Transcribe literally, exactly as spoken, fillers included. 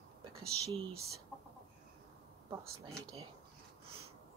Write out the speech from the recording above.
Because she's boss lady.